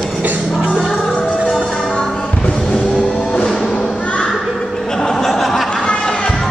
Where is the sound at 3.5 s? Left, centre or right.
Centre.